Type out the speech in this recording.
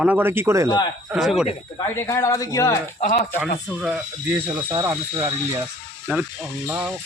পানাগড়ে কি করে এলে? কিসে করে? আনিসুর দিয়েছিল স্যার, আনিসুর আর ইলিয়াস। না। না।